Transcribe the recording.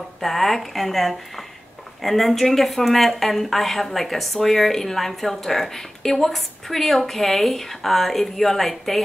Bag and then drink it from it. And I have like a Sawyer inline filter. It works pretty okay if you're like day